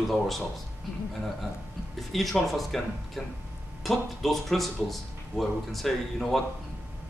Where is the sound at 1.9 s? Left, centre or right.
Centre.